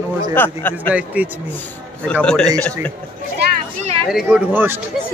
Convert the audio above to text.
Knows everything. This guy teach me like about the history. Very good host.